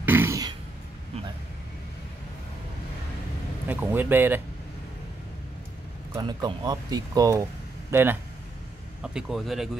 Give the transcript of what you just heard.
Đấy. Đây cổng USB đây. Còn cái cổng optical đây này, optical dưới đây quý vị.